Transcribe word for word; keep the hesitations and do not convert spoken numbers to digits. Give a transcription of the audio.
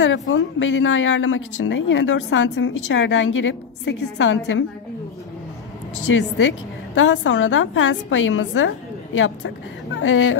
Tarafın belini ayarlamak için de yine dört santim içeriden girip sekiz santim çizdik. Daha sonradan pens payımızı yaptık. Ee,